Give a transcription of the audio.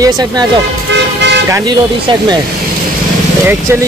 ये साइड में आ जाओ, गांधी रोड इस साइड में है। एक्चुअली।